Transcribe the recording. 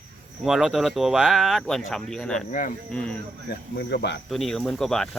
งัวเราตัวละตัววัดอ้วนฉ่ำดีขนาด งาม อืม เนี่ยหมื่นกว่าบาท ตัวนี้ก็หมื่นกว่าบาทครับ